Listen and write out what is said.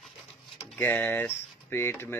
Gas, पेट में।